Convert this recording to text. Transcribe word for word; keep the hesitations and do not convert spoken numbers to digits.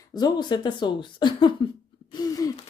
Зоус — это соус.